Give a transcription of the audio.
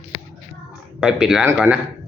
ไปปิดร้านก่อนนะ